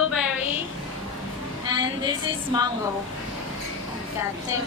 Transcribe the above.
Blueberry, and this is mango. God, thank